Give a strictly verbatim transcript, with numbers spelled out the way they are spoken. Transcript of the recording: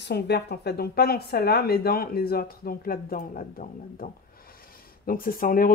Sont vertes en fait. Donc pas dans celle-là, mais dans les autres. Donc là-dedans, là-dedans, là-dedans. Donc c'est ça, on les